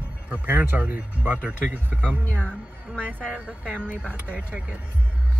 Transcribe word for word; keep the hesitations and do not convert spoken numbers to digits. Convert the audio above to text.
Her parents already bought their tickets to come. Yeah, my side of the family bought their tickets.